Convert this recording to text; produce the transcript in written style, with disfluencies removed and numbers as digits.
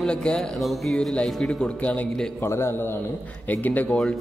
ടൈമിലൊക്കെ നമുക്ക് ഈ ഒരു ലൈഫ് ഫീഡ് കൊടുക്കുകയാണെങ്കിൽ വളരെ നല്ലതാണ്. എഗ്ഗിന്റെ ക്വാളിറ്റി.